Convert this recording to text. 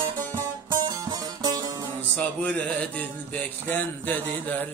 Sabır edin beklen dediler.